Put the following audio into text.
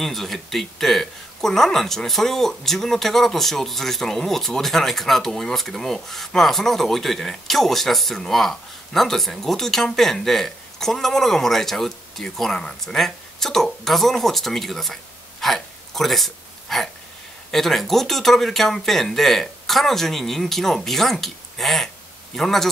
人数減っていって、これ何なんでしょうね。それを自分の手柄としようとする人の思うツボではないかなと思いますけども、まあそんなことは置いといてね、今日お知らせするのは、なんとですね、GoTo キャンペーンでこんなものがもらえちゃうっていうコーナーなんですよね。ちょっと画像の方ちょっと見てください。はい、これです。はい。GoTo トラベルキャンペーンで彼女に人気の美顔器ね、いろんな女